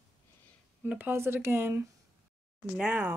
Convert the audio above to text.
I'm gonna pause it again. Now.